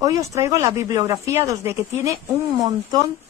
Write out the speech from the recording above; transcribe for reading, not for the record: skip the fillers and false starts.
Hoy os traigo la bibliografía 2D, que tiene un montón.